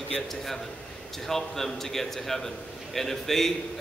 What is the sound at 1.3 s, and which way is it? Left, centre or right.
A man's voice, centre.